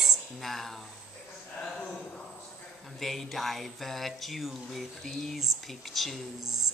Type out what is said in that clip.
Now. They divert you with these pictures.